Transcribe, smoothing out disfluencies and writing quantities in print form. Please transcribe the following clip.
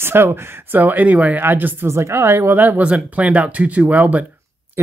So anyway, I just was like, all right, well, that wasn't planned out too well, but